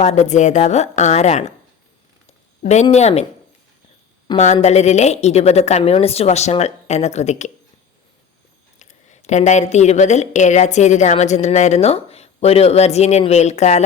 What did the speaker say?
Award ജേതാവ് ആരാണ്? Benyamin. മാന്തളിരിലെ 20 communist വർഷങ്ങൾ എന്ന കൃതിക്ക്. 2020 ഏഴാച്ചേരി രാമചന്ദ്രനായിരുന്നു ഒരു വെർജീനിയൻ വെയിൽക്കാലം.